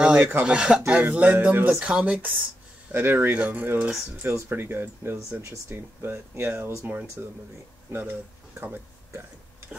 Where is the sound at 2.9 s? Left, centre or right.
Right.